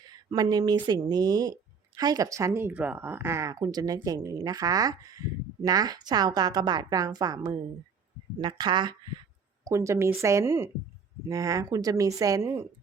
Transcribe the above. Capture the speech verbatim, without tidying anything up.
มันยังมีสิ่งนี้ให้กับฉันอีกเหรอ อ่า คุณจะนึกอย่างนี้นะคะ นะ ชาวกากบาทกลางฝ่ามือ นะคะ คุณจะมีเซนส์ นะคะคุณจะมีเซนส์